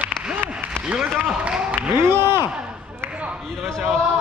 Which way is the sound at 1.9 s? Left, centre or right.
Right.